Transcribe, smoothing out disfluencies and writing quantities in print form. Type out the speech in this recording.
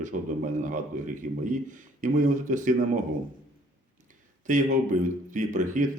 Прийшов до мене, нагадує гріхи мої, і мої жити сина мого. Ти його вбив, твій прихід.